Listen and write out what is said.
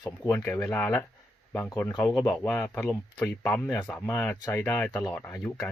สมควรแก่เวลาแล้ว บางคนเขาก็บอกว่าพัดลมฟรีปั๊มเนี่ยสามารถใช้ได้ตลอดอายุการ